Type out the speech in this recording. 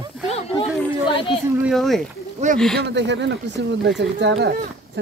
कुसुम रुयो, कुसुम रुयो। ओए, उयो भिडियोमा देखाउँदैन, कुसुम रुँदैछ बिचरा।